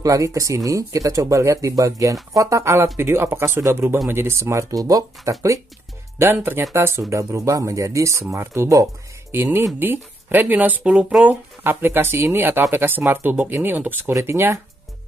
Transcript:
Lagi ke sini, kita coba lihat di bagian kotak alat video apakah sudah berubah menjadi Smart Toolbox. Kita klik dan ternyata sudah berubah menjadi Smart Toolbox. Ini di Redmi Note 10 Pro, aplikasi ini atau aplikasi Smart Toolbox ini untuk security-nya.